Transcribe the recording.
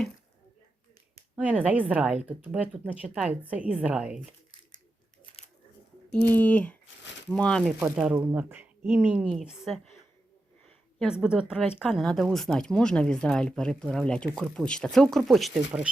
Ну, я не знаю, Ізраїль тут, бо я тут не читаю, це Ізраїль. І мамі подарунок, і мені, все. Я вас буду відправляти кани, треба узнати, можна в Ізраїль переправляти Укрпочта. Це Укрпочтою прийшло.